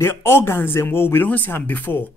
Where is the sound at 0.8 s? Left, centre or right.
Left.